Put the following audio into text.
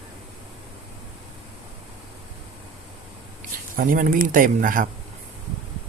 ตอนนี้มันวิ่งเต็มนะครับ